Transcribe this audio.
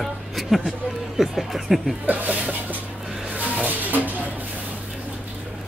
Ja.